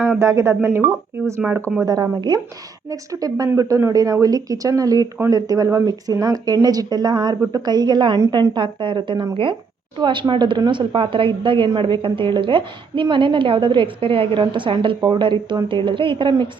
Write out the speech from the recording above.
ಅದಾಗಿದ್ದಾದ್ಮೇಲೆ ನೀವು ಯೂಸ್ ಮಾಡ್ಕೊಬೋದು ಆರಾಮಾಗಿ. ನೆಕ್ಸ್ಟ್ ಟಿಪ್ ಬಂದುಬಿಟ್ಟು ನೋಡಿ, ನಾವು ಇಲ್ಲಿ ಕಿಚನಲ್ಲಿ ಇಟ್ಕೊಂಡಿರ್ತೀವಲ್ವ ಮಿಕ್ಸಿನ, ಎಣ್ಣೆ ಜಿಡ್ಡೆಲ್ಲ ಹಾರ್ಬಿಟ್ಟು ಕೈಗೆಲ್ಲ ಅಂಟಂಟಾಗ್ತಾ ಇರುತ್ತೆ ನಮಗೆ. ವಾಶ್ ಮಾಡಿದ್ರೂ ಸ್ವಲ್ಪ ಆ ಥರ ಇದ್ದಾಗ ಏನು ಮಾಡಬೇಕಂತ ಹೇಳಿದ್ರೆ, ನಿಮ್ಮ ಮನೆಯಲ್ಲಿ ಯಾವುದಾದ್ರೂ ಎಕ್ಸ್ಪೈರಿ ಆಗಿರೋಂಥ ಸ್ಯಾಂಡಲ್ ಪೌಡರ್ ಇತ್ತು ಅಂತ ಹೇಳಿದ್ರೆ ಈ ಥರ ಮಿಕ್ಸ್.